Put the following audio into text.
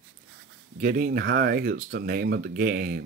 Getting high is the name of the game.